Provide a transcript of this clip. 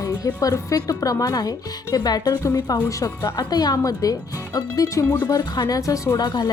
हे परफेक्ट प्रमाण आहे. हे बॅटर तुम्ही पाहू शकता. आता यामध्ये अगदी चिमूटभर खाण्याचा सोडा घालायचा.